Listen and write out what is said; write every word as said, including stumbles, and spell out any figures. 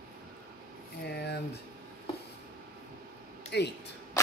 And eight.